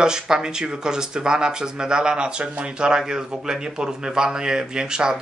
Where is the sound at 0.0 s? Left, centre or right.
Centre.